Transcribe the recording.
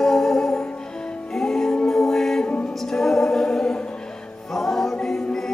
In the winter, far beneath.